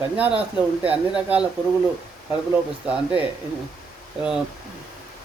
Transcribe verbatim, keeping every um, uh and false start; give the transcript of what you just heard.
కన్యారాశిలో ఉంటే అన్ని రకాల పురుగులు కడుపులో వస్తాయి. అంటే.